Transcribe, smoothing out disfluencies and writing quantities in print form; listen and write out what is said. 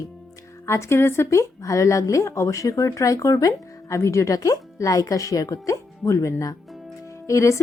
আজকের রেসিপি ভালো লাগলে অবশ্যই করে ট্রাই করবেন আর ভিডিওটাকে লাইক আর শেয়ার করতে ভুলবেন না। এই রেসিপি।